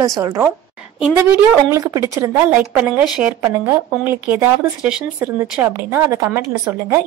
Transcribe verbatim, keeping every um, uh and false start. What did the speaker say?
சொல்கிறோம். இந்த வீடியோ உங்களுக்கு பிடிச்சிருந்தா லைக் பண்ணுங்க, ஷேர் பண்ணுங்க. உங்களுக்கு ஏதாவது சஜஷன்ஸ் இருந்துச்சு அப்படின்னா அதை கமெண்ட்ல சொல்லுங்க.